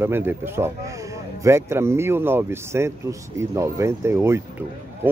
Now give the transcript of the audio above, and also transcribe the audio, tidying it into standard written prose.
Para vender, pessoal. Vectra 1998.